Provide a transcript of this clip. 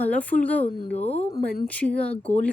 Colourful గా ఉందో, మంచిగా గోల్డ్.